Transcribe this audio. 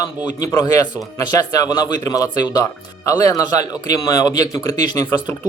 Дамбу Дніпрогесу. На щастя, вона витримала цей удар. Але, на жаль, окрім об'єктів критичної інфраструктури,